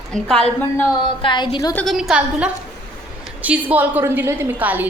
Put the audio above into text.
आणि काल पण काय दिलं होतं का मी काल तुला? चीज बॉल करून दिले होते मी काल.